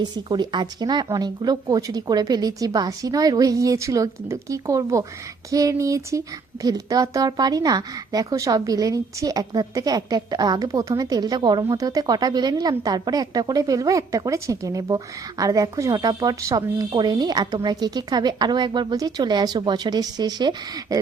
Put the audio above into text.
বেশি করি। আজকে নয় অনেকগুলো কচুরি করে ফেলেছি, বাসি নয় রয়ে গিয়েছিল, কিন্তু কি করব, খেয়ে নিয়েছি, ফেলতে তো আর পারি না। দেখো সব বেলে নিচ্ছি এক ধার থেকে একটা একটা। আগে প্রথমে তেলটা গরম হতে হতে কটা বেলে নিলাম, তারপরে একটা করে বেলবো, একটা করে ছেঁকে নেব। আর দেখো ঝটাপট সব করে নিই। আর তোমরা কে কে খাবে আরও একবার বলছি, চলে আসো বছরের শেষে।